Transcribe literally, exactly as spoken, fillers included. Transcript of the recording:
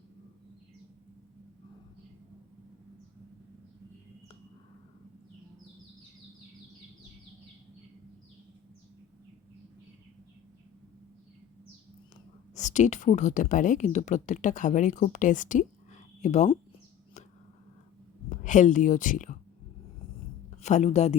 Street food হতে পারে, কিন্তু প্রত্যেকটা খাবারই খুব টেস্টি এবং হেলদিও ছিল। ফালুদা।